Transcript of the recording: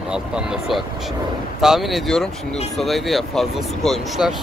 Alttan da su akmış. Tahmin ediyorum şimdi ustadaydı ya, fazla su koymuşlar.